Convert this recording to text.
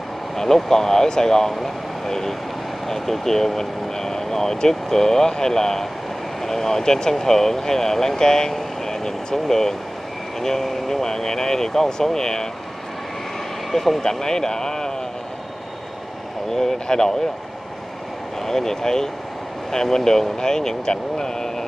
Lúc còn ở Sài Gòn đó thì chiều chiều mình ngồi trước cửa hay là ngồi trên sân thượng hay là lan can nhìn xuống đường. Nhưng mà ngày nay thì có một số nhà cái khung cảnh ấy đã hầu như thay đổi rồi. Cái gì thấy hai bên đường mình thấy những cảnh.